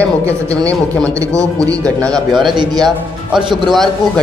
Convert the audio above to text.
मुख्य सचिव ने मुख्यमंत्री को पूरी घटना का ब्यौरा दे दिया और शुक्रवार को।